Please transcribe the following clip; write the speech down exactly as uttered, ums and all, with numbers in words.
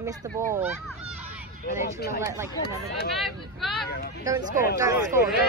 Missed the ball. And they're just gonna let like another. Don't score, don't score, don't.